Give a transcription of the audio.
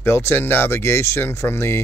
Built-in navigation from the